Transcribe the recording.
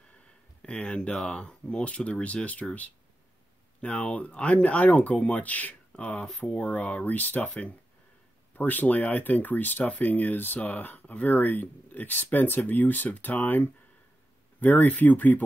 and most of the resistors. Now, I don't go much for restuffing. Personally, I think restuffing is a very expensive use of time. Very few people